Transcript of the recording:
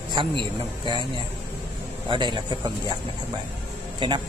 Khám nghiệm nó một cái nha. Ở đây là cái phần giặt nè các bạn. Cái nắp.